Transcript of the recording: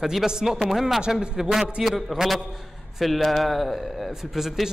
فدي بس نقطة مهمة عشان بتكتبوها كتير غلط في ال presentation.